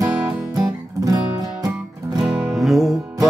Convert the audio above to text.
Mu.